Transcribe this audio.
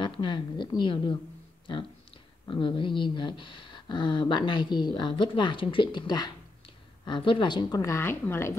Bát ngàn rất nhiều đường. Đó, mọi người có thể nhìn thấy. Bạn này thì vất vả trong chuyện tình cảm, vất vả trong con gái mà lại.